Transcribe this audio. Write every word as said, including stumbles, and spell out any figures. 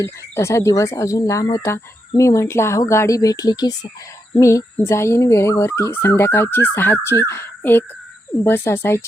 तसा दिवस अजून लांब होता. मी म्हटलं, अहो गाडी भेटली की मी जाईन वेळेवरती. संध्याकाळची सहाची एक बस असायची.